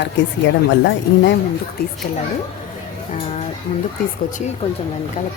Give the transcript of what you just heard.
Keys ఇవ్వడం వల్ల ఈయన ముందుకు తీసుకెళ్ళాడు. ముందుకు తీసుకొచ్చి కొంచెం వెనకాల.